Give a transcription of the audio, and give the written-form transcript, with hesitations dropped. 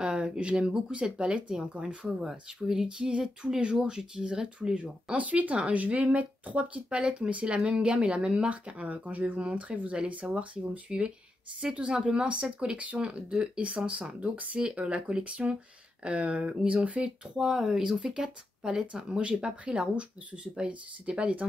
Je l'aime beaucoup cette palette et encore une fois, voilà, si je pouvais l'utiliser tous les jours, j'utiliserais tous les jours. Ensuite, hein, je vais mettre trois petites palettes, mais c'est la même gamme et la même marque. Quand je vais vous montrer, vous allez savoir si vous me suivez. C'est tout simplement cette collection de Essence. Donc c'est la collection où ils ont fait quatre palettes. Moi, j'ai pas pris la rouge parce que c'était pas des teintes.